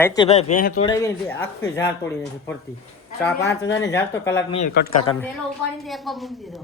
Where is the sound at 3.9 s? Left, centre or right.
Centre.